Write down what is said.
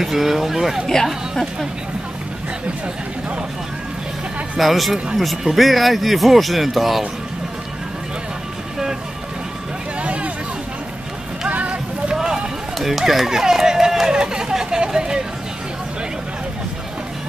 Onderweg. Ja. Nou, dus we moeten proberen eigenlijk die voorste in te halen. Even kijken.